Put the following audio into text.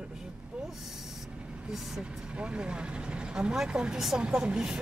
Je pense que c'est trop loin. À moins qu'on puisse encore bifurquer.